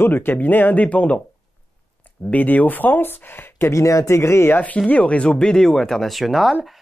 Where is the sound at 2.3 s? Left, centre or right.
Left.